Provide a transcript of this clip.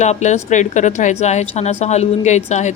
आपल्याला स्प्रेड करत राहायचं आहे, छान असं हलवून घ्यायचं आहे.